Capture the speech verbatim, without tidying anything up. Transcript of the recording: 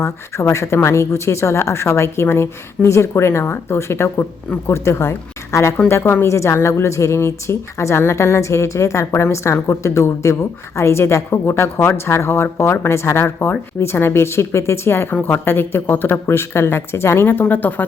সবার সাথে মানিয়ে গুছিয়ে চলা আর সবাইকে মানে নিজের করে নেওয়া, তো সেটাও করতে হয়। আর এখন দেখো আমি এই যে জানলাগুলো ঝেড়ে নিচ্ছি, আর জানলা টালনা ঝেড়ে টেড়ে তারপর আমি স্নান করতে দৌড় দেবো। আর এই যে দেখো গোটা ঘর ঝাড় হওয়ার পর মানে ঝাড়ার পর বিছানায় বেডশিট পেতেছি, আর এখন ঘরটা দেখতে কতটা পরিষ্কার লাগছে। জানি না তোমরা তফাৎ।